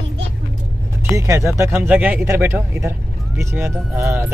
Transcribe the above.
ठीक है, जब तक हम जगह है इधर बैठो, इधर बीच में आ जाओ। हाँ।